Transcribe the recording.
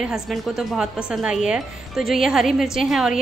मेरे हस्बैंड को तो बहुत पसंद आई है। तो जो ये हरी मिर्चें हैं और ये